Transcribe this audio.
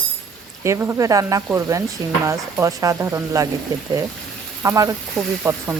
এভাবে রান্না করবেন শিং মাছ, অসাধারণ লাগে খেতে, আমার খুবই পছন্দ।